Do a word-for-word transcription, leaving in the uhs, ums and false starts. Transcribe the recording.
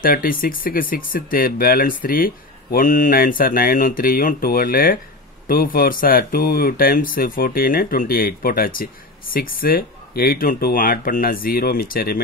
Thirty சிக்ஸுக்கு six balance three one nine are நைனும் த்ரீயும் twelve two four are two times fourteen twenty eight போட்டாச்சு. Six எயிட்டும் டூவும் add பண்ணால் zero, மிச்சம்.